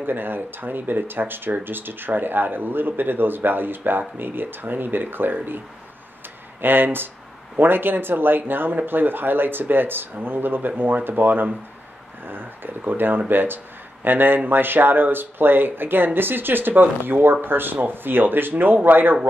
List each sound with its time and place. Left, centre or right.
0.0 s speech: right
6.6 s speech: right